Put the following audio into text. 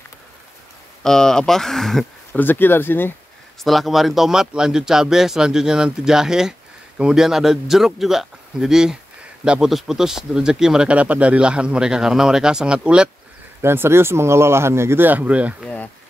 Apa rezeki dari sini. Setelah kemarin tomat, lanjut cabe, selanjutnya nanti jahe, kemudian ada jeruk juga. Jadi tidak putus-putus rezeki mereka dapat dari lahan mereka karena mereka sangat ulet dan serius mengelola lahannya gitu ya, bro ya. Ya.